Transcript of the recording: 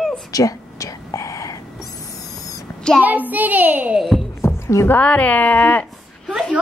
J, J, S. Yes, it is. You got it.